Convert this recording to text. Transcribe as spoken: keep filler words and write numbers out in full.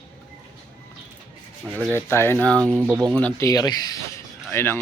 Maglagay tayo ng bubong ng tiris. Ayun ang